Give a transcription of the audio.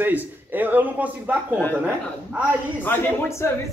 Eu não consigo dar conta, né? Aí vai vir muito serviço.